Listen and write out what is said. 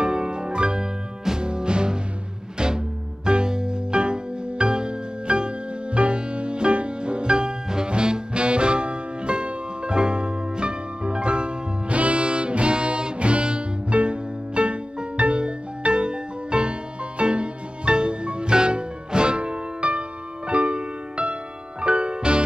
(no speech)